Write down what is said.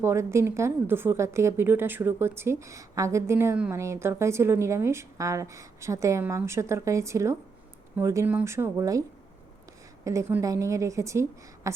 পরের দিনকার দুপুরকার থেকে ভিডিওটা শুরু করছি। আগের দিনে মানে তরকারি ছিল নিরামিষ, আর সাথে মাংস তরকারি ছিল, মুরগির মাংস, ওগুলাই দেখুন ডাইনিংয়ে রেখেছি।